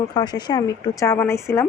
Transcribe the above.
খাওয়া শেষে আমি একটু চা বানাইছিলাম।